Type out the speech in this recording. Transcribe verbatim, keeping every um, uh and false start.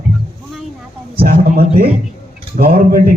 చాలా మంది గవర్నమెంట్.